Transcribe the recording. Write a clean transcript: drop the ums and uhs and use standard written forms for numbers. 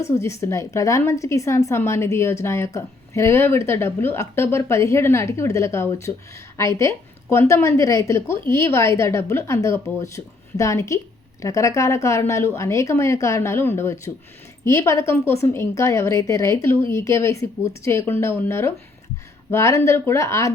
సూచిస్తున్నాయి. ప్రధానమంత్రి కిసాన్ సమ్మాన్ నిధి యోజన యొక్క 20వ విడత డబ్బులు అక్టోబర్ 17 నాటికి విడుదల కావచ్చు. అయితే కొంతమంది రైతులకు ఈ వాయిదా డబ్బులు అందకపోవచ్చు. దానికి రకరకాల కారణాలు, అనేకమైన కారణాలు ఉండవచ్చు. ఈ పథకం కోసం ఇంకా ఎవరైతే రైతులు ఈకేవైసీ పూర్తి చేయకుండా ఉన్నారో వారందరూ కూడా.